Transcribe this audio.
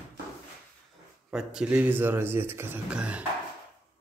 Под телевизор розетка такая.